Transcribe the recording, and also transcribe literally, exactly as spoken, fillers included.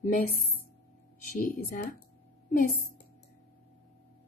Miss. She is a miss.